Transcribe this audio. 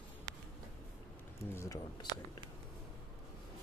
This is road side.